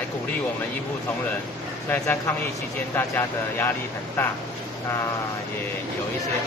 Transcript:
来鼓励我们医护同仁。所以在抗疫期间，大家的压力很大，那也有一些。